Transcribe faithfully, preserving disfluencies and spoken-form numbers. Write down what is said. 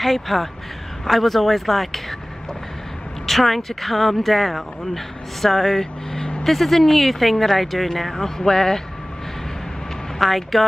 Paper, I was always like trying to calm down. So this is a new thing that I do now where I go.